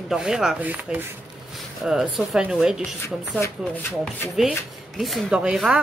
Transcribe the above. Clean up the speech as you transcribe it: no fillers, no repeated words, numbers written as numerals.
Denrée rare, les fraises. Sauf à Noël, des choses comme ça qu'on peut en trouver. Mais c'est une denrée rare.